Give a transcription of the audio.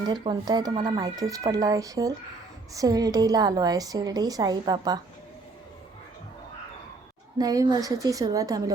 मंदिर कोणतं आहे तुम्हाला माहितीच पडलं असेल. शिर्डीला आलो आहे, शिर्डी साईबाबा. नवीन वर्षाची सुरुवात आम्ही.